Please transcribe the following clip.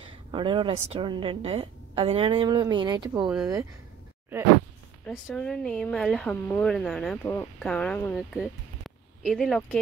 അവിടെ ഒരു റെസ്റ്റോറന്റ് ഉണ്ട്, അതിനാണ് നമ്മൾ മെയിനായിട്ട് പോകുന്നത്. റെസ്റ്റോറൻറ്റ് നെയിം അൽ ഹമ്മൂർ എന്നാണ്. അപ്പോൾ കാണാം നിങ്ങൾക്ക്. ഇത്.